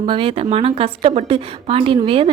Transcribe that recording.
ரொம்பவே மனம் கஷ்டப்பட்டு பாண்டியன் வேதனை.